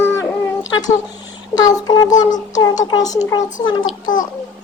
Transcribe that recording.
কাঠের ডাইসগুলো দিয়ে আমি একটু ডেকোরেশন করেছি যেন দেখতে।